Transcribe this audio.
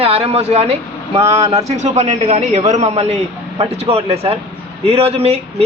ఆర్ఎంఓస్ కానీ మా nursing superintendent కానీ ఎవరు మమ్మల్ని పట్టించుకోవట్లేదు సార్. ఈరోజు మీ